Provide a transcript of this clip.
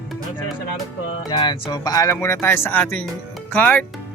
Ma'am, sir, salamat po. Yan, so paalam muna tayo sa ating cart.